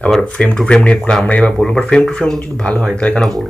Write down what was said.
আবার frame two frame নিয়ে আমরা এবার বলবো, but frame two frame যদি ভালো হয় তাহলে কেন বলবো?